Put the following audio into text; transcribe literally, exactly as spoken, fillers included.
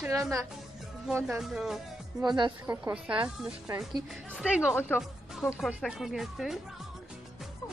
Przelana woda do woda z kokosa do szklanki. Z tego oto kokosa kobiety.